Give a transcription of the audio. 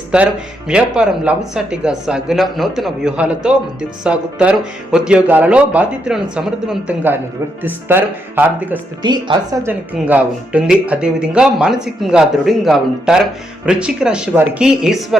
వ్యాపారం లాభసాటిగా సాగున నూతన వ్యూహాలతో ముందుకు సాగుతారు. ఉద్యోగాలలో బాధ్యతలను సమర్థవంతంగా నిర్వర్తిస్తారు. ఆర్థిక స్థితి ఆశాజనకంగా ఉంటుంది. అదేవిధంగా మానసికంగా దృఢంగా ఉంటారు. వృశ్చిక రాశి వారికి ఈశ్వర